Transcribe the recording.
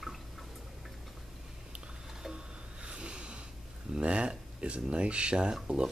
And that is a nice shot of